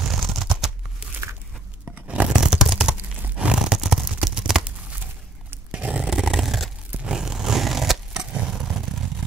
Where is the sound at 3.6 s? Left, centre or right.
Centre.